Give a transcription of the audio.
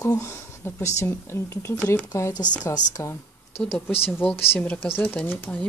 Допустим, тут репка — это сказка. Тут, допустим, волк и семеро козлят, они